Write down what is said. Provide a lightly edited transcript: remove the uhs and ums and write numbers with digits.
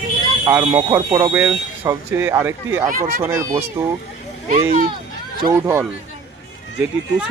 আর মকর পরবের সবচেয়ে আরেকটি আকর্ষণের বস্তু এই চৌঢল, যেটি টুসু।